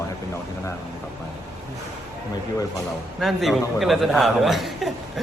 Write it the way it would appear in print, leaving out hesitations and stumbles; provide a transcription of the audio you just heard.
ให้เป็นน้องที่น่ารักต่อไป ทำไมพี่อวยพรเรา นั่นสิผมก็เลยจะถามด้วย